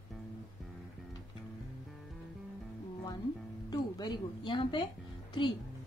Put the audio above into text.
1 2, very good. यहाँ पे 3।